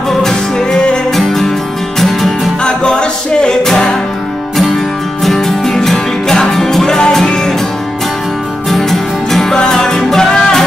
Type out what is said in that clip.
Você. Agora chega de ficar por aí, de bar em bar.